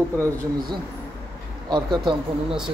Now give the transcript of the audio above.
Aracımızın arka tamponu nasıl